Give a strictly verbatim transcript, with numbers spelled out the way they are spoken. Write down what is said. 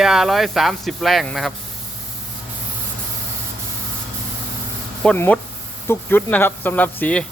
ร้อยสามสิบแรงนะครับ พ่นมุดทุกจุดนะครับสำหรับสี